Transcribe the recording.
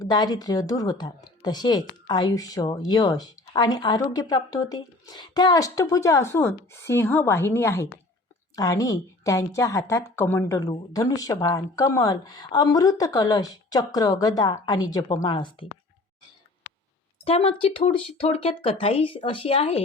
दारिद्र्य दूर होतात. तसेच आयुष्य, यश आणि आरोग्य प्राप्त होते. त्या अष्टभुजा असून सिंहवाहिनी आहेत आणि त्यांच्या हातात कमंडलू, धनुष्यबाण, कमल, अमृत कलश, चक्र, गदा आणि जपमाळ असते. त्यामागची थोडीशी थोडक्यात कथाही अशी आहे.